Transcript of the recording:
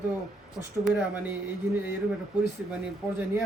তো কষ্ট করে মানে এই জিনিস এরকম একটা পরিস্থিতি মানে পর্যায়ে নিয়ে।